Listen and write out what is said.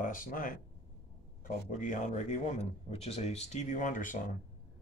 Last night called Boogie on Reggae Woman, which is a Stevie Wonder song.